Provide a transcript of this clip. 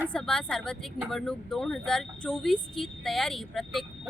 विधानसभा सार्वत्रिक निवडणूक 2024ची तयारी प्रत्येक.